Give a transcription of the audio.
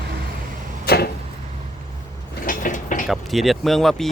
กับทีเด็ดเมืองวาปี